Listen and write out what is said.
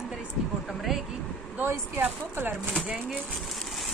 अंदर इसकी बॉटम रहेगी। दो इसके आपको कलर मिल जाएंगे।